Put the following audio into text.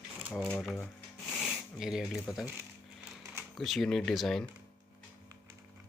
और ये रही अगली पतंग, कुछ यूनिक डिज़ाइन।